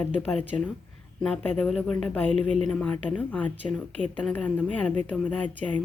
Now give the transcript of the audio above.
రద్దుపరచెను, నా పెదవుల గుండా బయలు వెళ్ళిన మాటను మార్చెను. కీర్తన గ్రంథము 89వ అధ్యాయం.